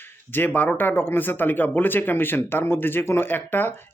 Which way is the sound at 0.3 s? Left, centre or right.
Left.